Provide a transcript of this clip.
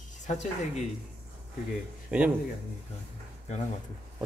사체색이 그게 왜냐면 검은색이 아니니까 연한 것 같아요.